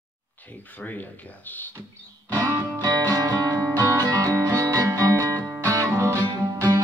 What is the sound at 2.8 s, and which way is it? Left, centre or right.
Music, right.